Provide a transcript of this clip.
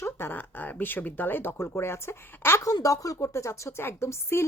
তারা বিশ্ববিদ্যালয় দখল করে আছে। এখন দখল করতে যাচ্ছে হচ্ছে একদম সিল।